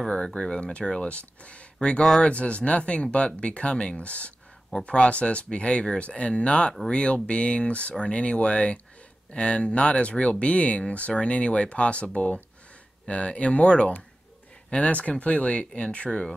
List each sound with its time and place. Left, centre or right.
0.1 s speech: left
1.0 s speech: left
1.8 s speech: left